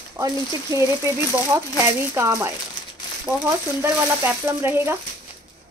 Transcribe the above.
और नीचे घेरे पे भी बहुत हैवी काम आएगा, बहुत सुंदर वाला पेप्लम रहेगा।